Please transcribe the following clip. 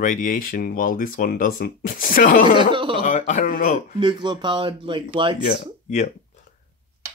Radiation while this one doesn't. So I don't know. Nuclear powered like lights. Yeah.